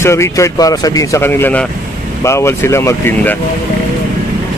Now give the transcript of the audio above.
Sir Richard para sabihin sa kanila na bawal sila magtinda.